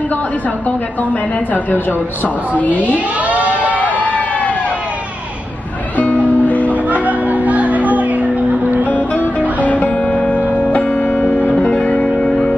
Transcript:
歌，呢首歌嘅歌名咧就叫做《傻子》。